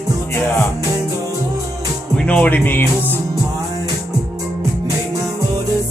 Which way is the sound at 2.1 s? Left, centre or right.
Centre.